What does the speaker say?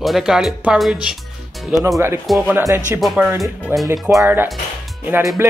What they call it, porridge. You don't know, we got the coconut then chip up already. When liquor that in the blender.